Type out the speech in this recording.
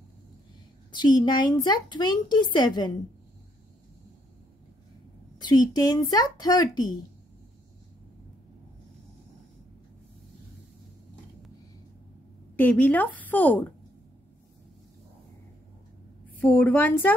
3 nines are 27. 3 tens are 30. Table of 4. 4 ones are